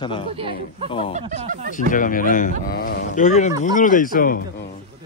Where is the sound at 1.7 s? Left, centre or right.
Left.